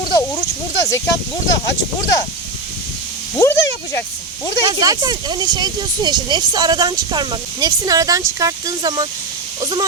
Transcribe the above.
Burada, oruç burada, zekat burada, hac burada. Burada yapacaksın. Burada ekeceksin. Ya zaten hani şey diyorsun ya işte nefsi aradan çıkarmak. Nefsini aradan çıkarttığın zaman o zaman.